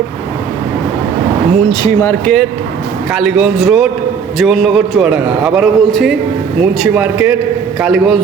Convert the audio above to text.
Munshi market, Kaliganj road, Jibannagar, Chuadanga. আবারও বলছি, Munshi market, Kaliganj.